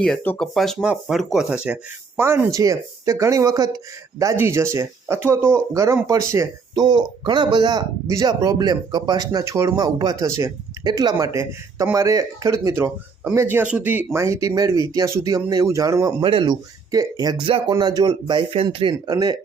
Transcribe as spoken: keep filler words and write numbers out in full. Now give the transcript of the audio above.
તો કપાસમાં ભડકો થશે, પાન છે તે ઘણી વખત દાજી જશે અથવા તો ગરમ પડશે તો ઘણા બધા બીજા પ્રોબ્લેમ કપાસના છોડમાં ઊભા થશે. એટલા માટે તમારે ખેડૂત મિત્રો, અમે જ્યાં સુધી માહિતી મેળવી ત્યાં સુધી અમને એવું જાણવા મળેલું કે હેક્ઝાકોનાઝોલ, બાયફેન્થ્રીન અને